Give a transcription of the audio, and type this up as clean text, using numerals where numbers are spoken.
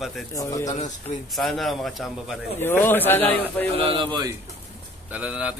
Kapatid. Palitan ng screen. Sana makachamba pa rin. Yun, sana yung pa yung Ano, boy? Dala na natin.